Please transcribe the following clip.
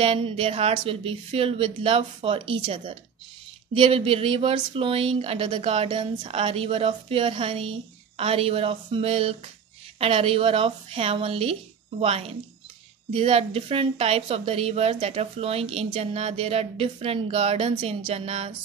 Then their hearts will be filled with love for each other. There will be rivers flowing under the gardens, a river of pure honey, a river of milk, and a river of heavenly wine. These are different types of the rivers that are flowing in Jannah. There are different gardens in Jannah.